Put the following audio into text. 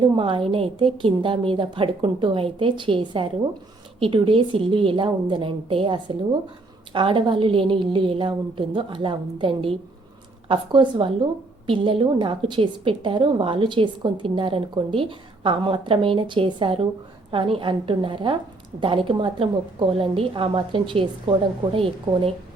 మా ఆయన అయితే కింద మీద పడుకుంటూ అయితే చేశారు. ఈ 2 డేస్ ఇల్లు ఎలా ఉందనంటే అసలు ఆడవాళ్ళు లేని ఇల్లు ఎలా ఉంటుందో అలా ఉందండి. అఫ్కోర్స్ వాళ్ళు పిల్లలు నాకు చేసి పెట్టారు, వాళ్ళు చేసుకొని తిన్నారనుకోండి, ఆ మాత్రమైనా చేశారు అని అంటున్నారా, దానికి మాత్రం ఒప్పుకోవాలండి. ఆ మాత్రం చేసుకోవడం కూడా ఎక్కువనే.